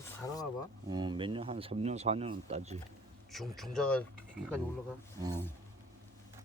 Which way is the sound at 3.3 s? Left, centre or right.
Centre.